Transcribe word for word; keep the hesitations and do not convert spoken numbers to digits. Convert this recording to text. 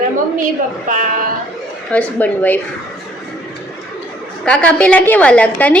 Mummy papa. Husband wife. કાકા પેલા કેવા લાગતા નહીં?